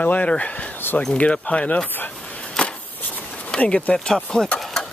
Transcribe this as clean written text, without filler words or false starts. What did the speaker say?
My ladder so I can get up high enough and get that top clip.